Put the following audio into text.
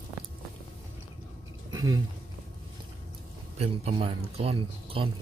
เป็นประมาณก้อน